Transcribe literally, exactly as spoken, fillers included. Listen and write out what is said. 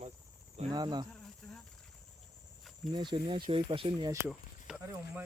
না না, নিয়ে এসো, নিয়ে এসো, এই পাশে নিয়ে এসো। আরে।